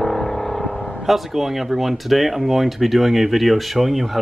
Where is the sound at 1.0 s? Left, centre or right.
Centre.